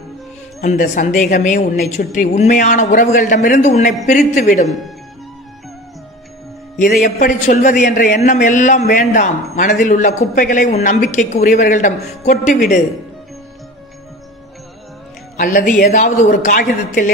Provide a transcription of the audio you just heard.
அந்த சந்தேகமே உன்னை சுற்றி உண்மையான உறவுகளிடமிருந்து உன்னை பிரித்துவிடும். இதை எப்படி சொல்வது என்ற எண்ணம் எல்லாம் வேண்டாம். மனதில் உள்ள குப்பைகளை உன் நம்பிக்கைக்கு உரியவர்களிடம் கொட்டிவிடு. அல்லது ஏதாவது ஒரு காகிதத்தில்.